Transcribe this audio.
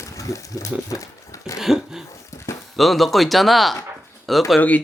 너는 너 거 있잖아. 너 거 여기.